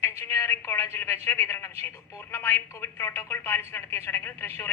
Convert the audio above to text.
Engineering കോളേജിൽ വെച്ച് വിതരണം ചെയ്തു. പൂർണ്ണമായും കോവിഡ് പ്രോട്ടോകോൾ പാലിച്ച് നടത്തിയ ചടങ്ങിൽ തൃശൂർ.